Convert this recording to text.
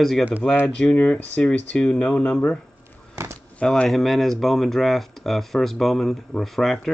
You got the Vlad Jr. Series 2 no number. Eloy Jimenez Bowman Draft, first Bowman Refractor.